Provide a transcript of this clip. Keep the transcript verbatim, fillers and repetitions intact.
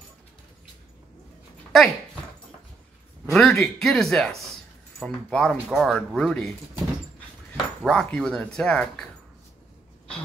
Hey! Rudy, get his ass! From bottom guard, Rudy. Rocky with an attack.